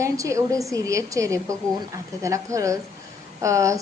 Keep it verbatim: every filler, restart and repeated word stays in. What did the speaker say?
त्यांचे एवढे सिरियस चेहरे बघून आता त्याला खरंच.